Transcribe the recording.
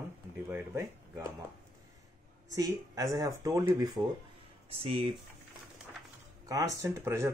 Divided by gamma. See, as I have told you before, see, constant pressure.